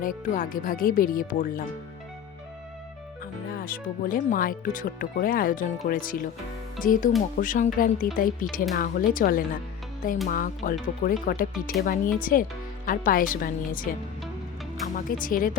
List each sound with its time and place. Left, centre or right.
0.0 s speech: left
3.6 s speech: left
14.9 s speech: left